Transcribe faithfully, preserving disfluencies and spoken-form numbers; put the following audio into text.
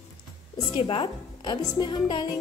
उसके बाद अब इसमें हम डालेंगे।